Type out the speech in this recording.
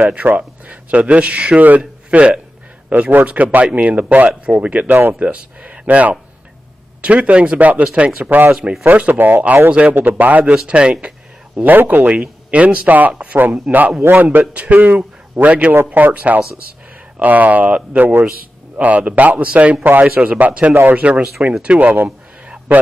Truck. So this should fit. Those words could bite me in the butt before we get done with this. Now, two things about this tank surprised me. First of all, I was able to buy this tank locally in stock from not one but two regular parts houses. There was about the same price. There was about $10 difference between the two of them. But